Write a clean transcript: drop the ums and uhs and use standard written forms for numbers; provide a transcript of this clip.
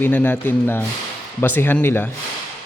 Na natin na basehan nila.